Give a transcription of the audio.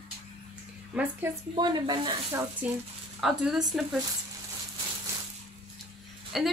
Masikhe sibone bana sawuthini. I'll do the snippets. And then.